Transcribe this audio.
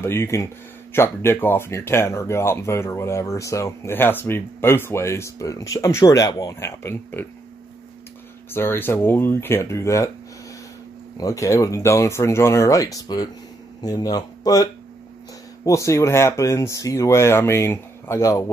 But you can chop your dick off in your 10 or go out and vote or whatever. So it has to be both ways. But I'm sure that won't happen. But because I already said, well, we can't do that. Okay, well, then don't infringe on our rights. But, you know, but we'll see what happens. Either way, I mean, I got